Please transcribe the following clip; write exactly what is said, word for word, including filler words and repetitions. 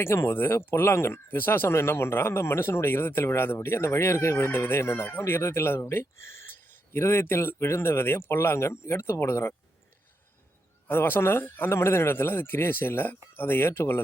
விதைக்கும் போது பொல்லாங்கன் பிசாசனன் என்ன பண்ணுறான், அந்த மனுஷனுடைய இருதயத்தில் விழாதபடி அந்த வழி அருகே விழுந்த விதை என்னன்னாக்கா, அவனுடைய இருதயத்தில் இல்லாதபடி இருதயத்தில் விழுந்த விதையை பொல்லாங்கன் எடுத்து போடுகிறான். அந்த வசனம் அந்த மனிதனிடத்தில் அது கிரியை செய்யலை, அதை ஏற்றுக்கொள்ள.